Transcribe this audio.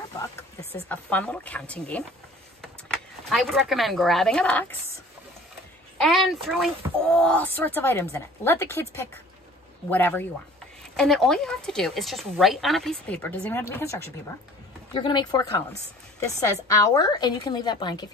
Book. This is a fun little counting game. I would recommend grabbing a box and throwing all sorts of items in it. Let the kids pick whatever you want. And then all you have to do is just write on a piece of paper. It doesn't even have to be construction paper. You're gonna make 4 columns. This says hour, and you can leave that blank if